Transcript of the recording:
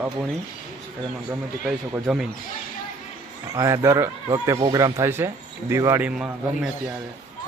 બાપુની, તમે ગમે તે કહી શકો જમીન. અહીંયા દર વખતે પ્રોગ્રામ થાય છે, દિવાળીમાં, ગમે ત્યારે.